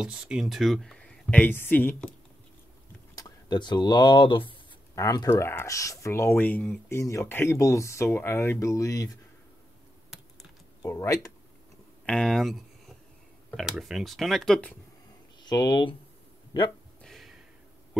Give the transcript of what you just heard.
Into AC. That's a lot of amperage flowing in your cables, so I believe all right, and everything's connected. So yep.